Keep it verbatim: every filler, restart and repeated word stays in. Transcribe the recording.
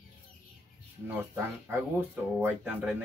No están a gusto o ahí están renegando.